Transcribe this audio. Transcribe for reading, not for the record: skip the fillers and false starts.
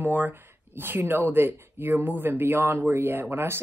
You know that you're moving beyond where you're at. When I say